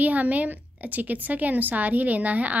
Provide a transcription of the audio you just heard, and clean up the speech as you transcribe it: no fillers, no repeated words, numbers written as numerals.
हमें चिकित्सा के अनुसार ही लेना है।